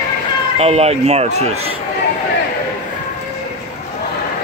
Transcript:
I like marches.